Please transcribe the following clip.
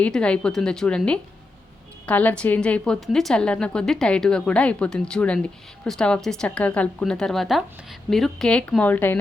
టైట్గా అయిపోతుందో చూడండి. కలర్ చేంజ్ అయిపోతుంది, చల్లారిన కొద్దీ టైట్గా కూడా అయిపోతుంది చూడండి. ఇప్పుడు స్టవ్ ఆఫ్ చేసి చక్కగా కలుపుకున్న తర్వాత మీరు కేక్ మౌల్ట్ అయినా.